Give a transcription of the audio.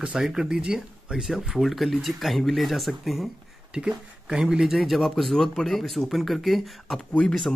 Side कर दीजिए और इसे आप फोल्ड कर लीजिए, कहीं भी ले जा सकते हैं, ठीक है, कहीं भी ले जाइए जब आपको ज़रूरत पड़े। इसे ओपन करके आप कोई भी सामान।